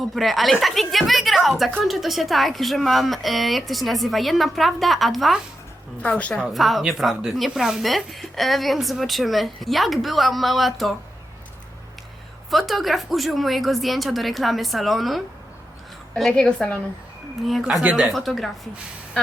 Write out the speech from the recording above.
Dobre, ale i tak nikt nie wygrał! Zakończę to się tak, że mam, jak to się nazywa, jedna prawda, a dwa Fałsze. Nieprawdy. Nieprawdy, więc zobaczymy. Jak byłam mała, to fotograf użył mojego zdjęcia do reklamy salonu. Ale jakiego salonu? AGD. Jego salonu fotografii.